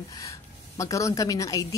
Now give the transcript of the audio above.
Magkaroon kami ng idea.